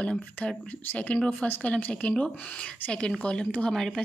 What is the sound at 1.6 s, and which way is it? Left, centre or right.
Speech, left.